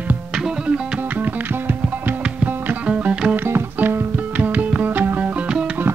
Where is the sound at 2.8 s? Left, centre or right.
Right.